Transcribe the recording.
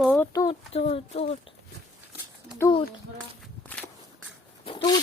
Тут, тут, тут, тут. Тут.